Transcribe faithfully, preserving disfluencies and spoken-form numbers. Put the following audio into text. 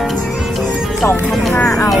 สองพันห้าเอา